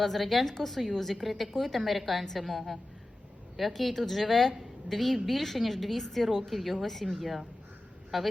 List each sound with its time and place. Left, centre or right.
0.0 s a woman's voice: centre
3.8 s a woman's voice: centre
8.1 s a woman's voice: centre